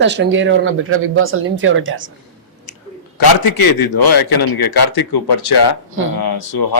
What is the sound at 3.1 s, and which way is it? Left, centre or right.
A man's voice, left.